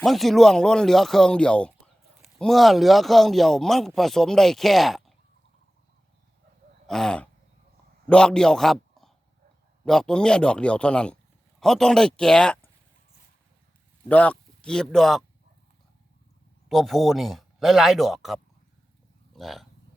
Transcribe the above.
มันสิร่วงหล่นเหลือเครื่องเดียว เมื่อเหลือเครื่องเดียว มันผสมได้แค่ ดอกเดียวครับ ดอกตัวเมียดอกเดียวเท่านั้น เขาต้องได้แกะ ดอกกีบดอก ตัวผู้นี่ หลายๆดอกครับ นะ